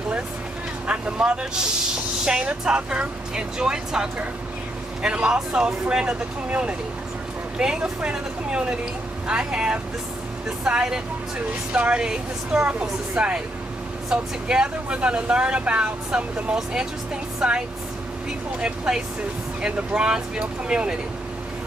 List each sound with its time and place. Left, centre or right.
0.8 s a woman's voice: centre
19.6 s speech: centre